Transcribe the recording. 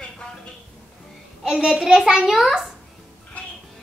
¿El de 3 años? Sí.